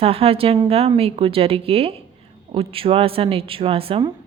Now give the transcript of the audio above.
సహజంగా మీకు జరిగే ఉచ్ఛ్వాస నిశ్వాసం.